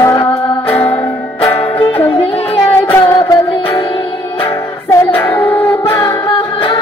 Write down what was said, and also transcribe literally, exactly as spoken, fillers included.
Kami ay babalik sa lupang mahal.